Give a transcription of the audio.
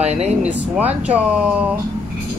My name is Juancho.